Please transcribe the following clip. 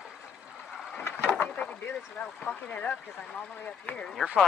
Let's see if I can do this without fucking it up because I'm all the way up here. You're fine.